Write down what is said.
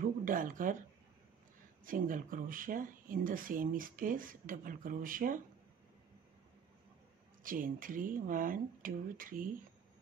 Hook डालकर single crochet in the same space double crochet, chain 3, 1 2 3।